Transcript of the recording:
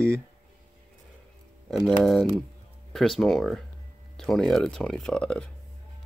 And then Chris Moore, 20 out of 25.